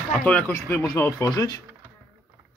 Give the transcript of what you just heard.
A to jakoś tutaj można otworzyć?